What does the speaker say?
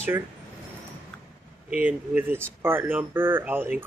And with its part number, I'll include.